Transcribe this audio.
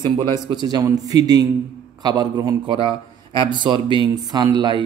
Symbolise করছে, যেমন feeding, খাবার গ্রহণ করা, অ্যাবজর্বিং, সানলাইট।